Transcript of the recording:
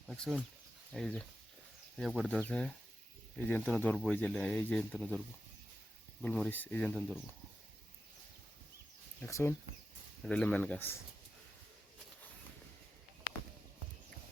দেখছুন, এই যে এই করে ধরছে, এই যে ধরবো, এই যে ধরবো গোলমরিচ, এই যে ধরবো। দেখছুন, এটা হলো মেন গাছ।